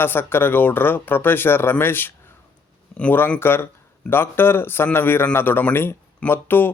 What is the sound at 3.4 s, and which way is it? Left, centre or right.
Speech, left.